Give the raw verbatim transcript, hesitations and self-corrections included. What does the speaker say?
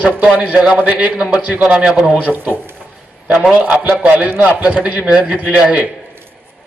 शकतो आणि जगामध्ये एक नंबरची इकॉनॉमी आपण होऊ शकतो. त्यामुळं आपल्या कॉलेजनं आपल्यासाठी जी मेहनत घेतलेली आहे.